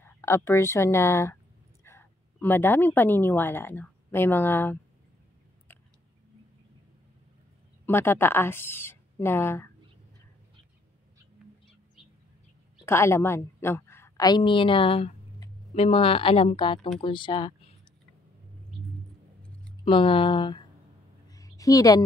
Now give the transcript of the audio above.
A person na madaming paniniwala, no? May mga matataas na kaalaman, no? I mean, may mga alam ka tungkol sa mga hidden.